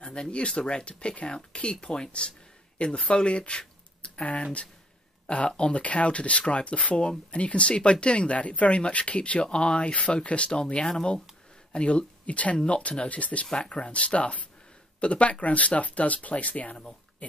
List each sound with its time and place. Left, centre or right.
0.0 s speech: left
12.3 s speech: left
17.2 s a sound: left